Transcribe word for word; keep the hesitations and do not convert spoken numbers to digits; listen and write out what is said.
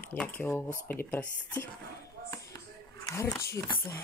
Як його, господи, прости. Горчица.